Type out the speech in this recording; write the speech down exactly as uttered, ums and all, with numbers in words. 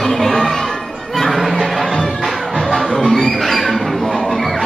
No movement.